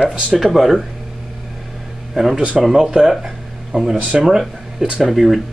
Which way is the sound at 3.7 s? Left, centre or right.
Right.